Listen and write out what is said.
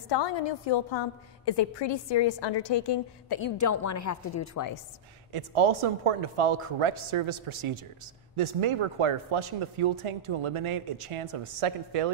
Installing a new fuel pump is a pretty serious undertaking that you don't want to have to do twice. It's also important to follow correct service procedures. This may require flushing the fuel tank to eliminate a chance of a second failure.